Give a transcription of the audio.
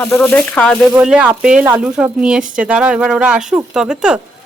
আদর ওদের খাওয়াবে বলে আপেল আলু সব নিয়ে এসছে। দাঁড়াও এবার ওরা আসুক তবে তো।